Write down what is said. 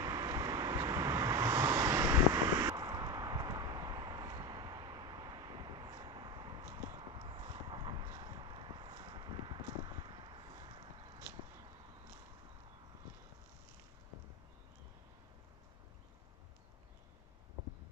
(no speech)